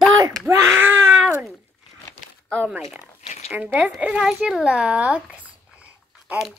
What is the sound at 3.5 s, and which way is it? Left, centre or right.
A child's voice, right.